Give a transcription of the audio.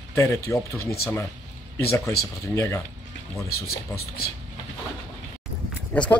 Tereti optužnicama i za koje se protiv njega vode sudski postupci. Gospodin